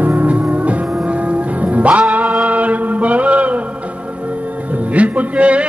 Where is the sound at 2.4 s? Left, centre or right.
Right.